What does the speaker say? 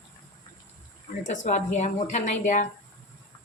आणि स्वाद घ्या, मोठ्यांनाही द्या.